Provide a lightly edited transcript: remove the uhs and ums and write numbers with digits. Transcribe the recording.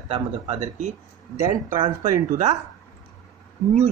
Mother father की, then transfer into the new.